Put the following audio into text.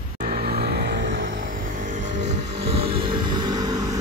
(no speech)